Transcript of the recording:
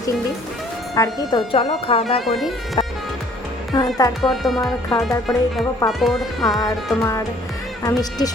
চিংড়ি আর কি। তো চলো খাওয়া দাওয়া করি। তারপর তোমার খাওয়া দাওয়ার পরে দেখো পাঁপড় আর তোমার মিষ্টি।